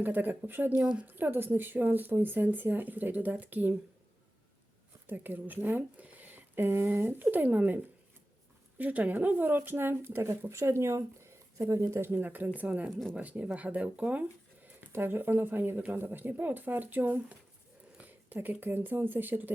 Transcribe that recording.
Tak jak poprzednio, radosnych świąt, poinsencja i tutaj dodatki takie różne. Tutaj mamy życzenia noworoczne, tak jak poprzednio, zapewne też nie nakręcone, no właśnie wahadełko. Także ono fajnie wygląda właśnie po otwarciu. Takie kręcące się. Tutaj.